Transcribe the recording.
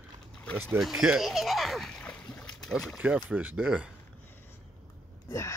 That's that cat. That's a catfish there.